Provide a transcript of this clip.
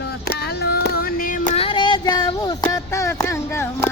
ચાલો ને મારે જવું સતસંગમાં.